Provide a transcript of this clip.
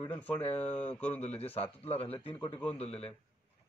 Provident fund करून दवरले, जे 7 लाख आसले 3 कोटी करून दवरलेले.